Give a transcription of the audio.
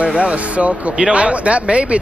That was so cool. You know what? That may be.